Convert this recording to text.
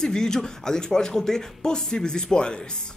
Vídeo a gente pode conter possíveis spoilers.